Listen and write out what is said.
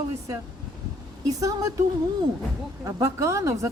І саме тому Баканов за